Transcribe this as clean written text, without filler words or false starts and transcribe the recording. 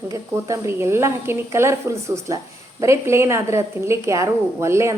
ಹಂಗೆ ಕೊತ್ತಂಬರಿ ಎಲ್ಲ ಹಾಕೀನಿ. ಕಲರ್ಫುಲ್ ಸೂಸ್ಲ. ಬರೀ ಪ್ಲೇನ್ ಆದ್ರೆ ತಿನ್ಲಿಕ್ಕೆ ಯಾರೂ ಒಲ್ಲೆ.